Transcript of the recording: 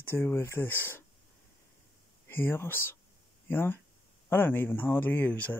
To do with this HEOS, you know, I don't even hardly use it.